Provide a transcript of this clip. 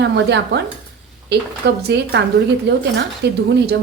यामध्ये आपण 1 कप जे तांदूळ घेतले होते ना ते धुवून ह्याच्या.